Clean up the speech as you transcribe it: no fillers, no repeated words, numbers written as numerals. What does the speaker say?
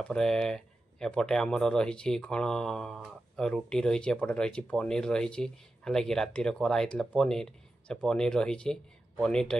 ତାପରେ ଏପଟେ ଆମର ରହିଛି କ'ଣ, ରୁଟି ରହିଛି, ଏପଟେ ରହିଛି ପନିର ରହିଛି, ହେଲା କି। ରାତିରେ କରାହେଇଥିଲା ପନିର, ସେ ପନିର ରହିଛି, ପନିରଟା।